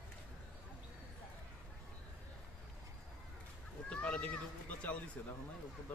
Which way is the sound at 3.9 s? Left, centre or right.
Centre.